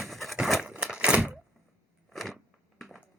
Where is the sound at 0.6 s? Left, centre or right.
Centre.